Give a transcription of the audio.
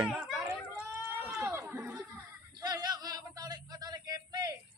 Yo, yo, kau tolek, kau tolek keple.